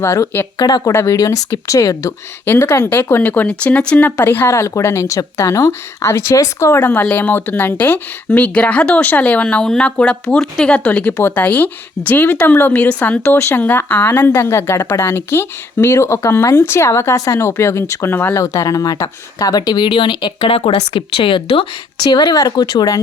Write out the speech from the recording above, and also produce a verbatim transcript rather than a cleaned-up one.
వారు ఎక్కడా కూడా వీడియోని స్కిప్ చేయొద్దు. ఎందుకంటే కొన్ని కొన్ని చిన్న చిన్న పరిహారాలు కూడా నేను చెప్తాను. అవి చేసుకోవడం వల్ల ఏమవుతుందంటే మీ గ్రహ దోషాలు ఏమన్నా ఉన్నా కూడా పూర్తిగా తొలగిపోతాయి. జీవితంలో మీరు సంతోషంగా ఆనందంగా గడపడానికి మీరు ఒక మంచి అవకాశాన్ని ఉపయోగించుకున్న వాళ్ళు అవుతారనమాట. కాబట్టి వీడియోని ఎక్కడా కూడా స్కిప్ చేయొద్దు, చివరి వరకు చూడండి.